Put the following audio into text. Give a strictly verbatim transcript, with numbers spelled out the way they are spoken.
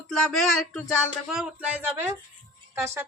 উতলাবে আর একটু জাল দেবো, উতলাই যাবে। তার সাথে।